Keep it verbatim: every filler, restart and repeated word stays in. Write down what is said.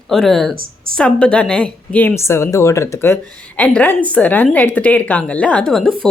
ஒரு சப்பு தானே கேம்ஸை வந்து ஓடுறதுக்கு. And runs, run எடுத்துகிட்டே இருக்காங்கல்ல, அது வந்து.